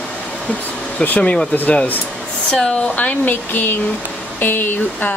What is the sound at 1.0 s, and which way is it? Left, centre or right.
Speech, left.